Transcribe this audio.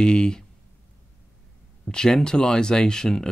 The gentilization